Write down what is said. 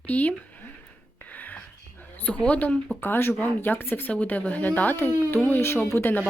І згодом покажу вам, як це все буде виглядати. Думаю, що буде набагато.